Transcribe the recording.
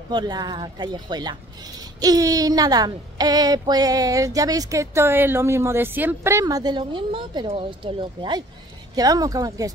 Por la callejuela. Y nada, pues ya veis que esto es lo mismo de siempre, más de lo mismo, pero esto es lo que hay. Que vamos, que